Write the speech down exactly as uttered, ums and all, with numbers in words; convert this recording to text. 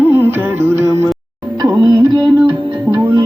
కడురమ పొంగెను.